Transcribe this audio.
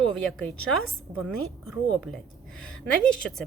В який час вони роблять. Навіщо це?